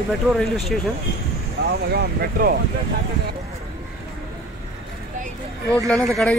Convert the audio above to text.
Metro railway station. Metro ரோட்லலாம் இந்த கடை.